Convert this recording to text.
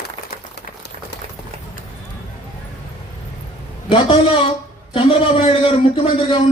గతంలో చంద్రబాబు నాయుడు గారు ముఖ్యమంత్రిగా.